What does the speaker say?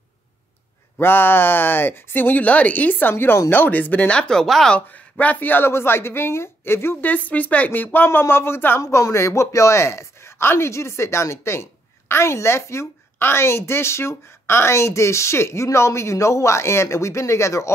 Right. See, when you love to eat something, you don't notice. But then after a while, Rafaela was like, Davenia, if you disrespect me one more motherfucking time, I'm going there and whoop your ass. I need you to sit down and think. I ain't left you. I ain't dish you. I ain't did shit. You know me. You know who I am. And we've been together